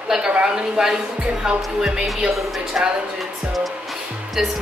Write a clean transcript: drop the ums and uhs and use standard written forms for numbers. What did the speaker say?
Like around anybody who can help you, it may be a little bit challenging. So this